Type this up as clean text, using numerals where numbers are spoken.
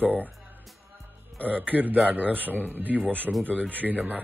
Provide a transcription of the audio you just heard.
Kirk Douglas, un divo assoluto del cinema.